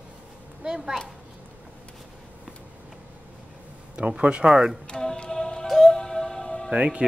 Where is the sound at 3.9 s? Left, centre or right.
Right.